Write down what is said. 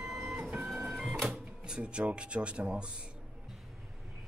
通帳を記帳してます。